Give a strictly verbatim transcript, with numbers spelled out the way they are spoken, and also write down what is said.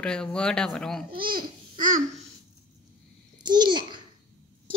ஒரு வேர்டாக வரும்? ம் ஆம், கீழே.